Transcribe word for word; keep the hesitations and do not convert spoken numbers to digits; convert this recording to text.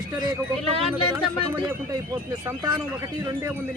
రేఖ గొప్పగా ఉన్నది కానీ సుఖము లేకుండా అయిపోతుంది. సంతానం ఒకటి రెండే ఉంది.